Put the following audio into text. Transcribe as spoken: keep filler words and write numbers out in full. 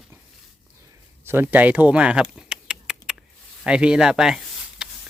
สนใจโทรมาครับ ไปพี่ละไป